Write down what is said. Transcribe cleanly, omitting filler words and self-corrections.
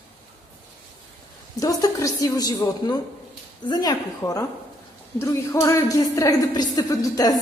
Доста красиво животно за някои хора. Други хора ги е страх да пристъпят до тази.